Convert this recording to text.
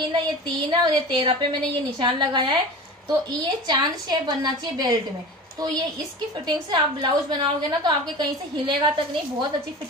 ये 3 है और ये 13 पे मैंने ये निशान लगाया है। तो ये चांद शेप बनना चाहिए बेल्ट में। तो ये इसकी फिटिंग से आप ब्लाउज बनाओगे ना तो आपके कहीं से हिलेगा तक नहीं, बहुत अच्छी फिटिंग।